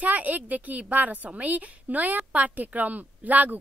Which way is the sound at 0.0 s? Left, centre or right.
Right.